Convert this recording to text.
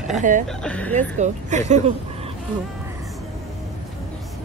Let's go. Let's go.